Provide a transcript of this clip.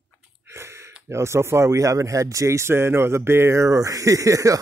You know, so far we haven't had Jason or the bear or